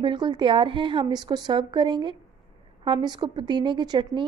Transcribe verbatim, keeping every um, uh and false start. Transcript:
बिल्कुल तैयार हैं, हम इसको सर्व करेंगे। हम इसको पुदीने की चटनी।